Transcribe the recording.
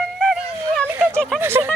আমি তো যেখানে সেখানে।